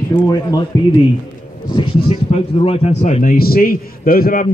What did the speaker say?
Sure, it might be the 66 boat to the right-hand side. Now you see, those that haven't